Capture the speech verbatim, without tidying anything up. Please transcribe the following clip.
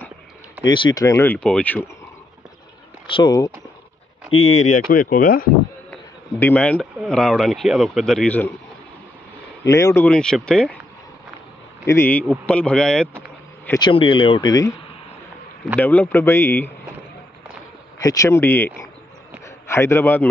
AC ట్రైన్లో వెళ్ళిపోవచ్చు. So ఈ ఏరియాకు ఎక్కువగా డిమాండ్ రావడానికి అదొక పెద్ద రీజన్. లేఅవుట్ గురించి చెప్తే ఇది ఉప్పల్ భగాయత్ హెచ్ఎండిఏ లేఅవుట్. ఇది developed by H M D A Hyderabad.